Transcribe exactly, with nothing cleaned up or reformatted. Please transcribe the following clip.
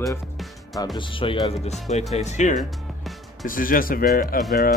Lift. Um, just to show you guys the display case here. This is just a Vera, a Vera.